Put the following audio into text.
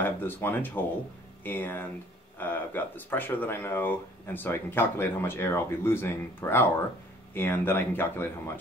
I have this 1-inch hole, and I've got this pressure that I know, and so I can calculate how much air I'll be losing per hour, and then I can calculate how much